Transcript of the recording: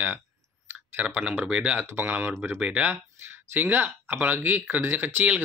cara pandang berbeda atau pengalaman berbeda, sehingga apalagi kreditnya kecil.